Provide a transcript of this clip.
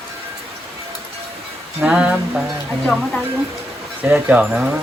น้ำปลา เอาจองมาตักเอง จะได้จอกเนาะ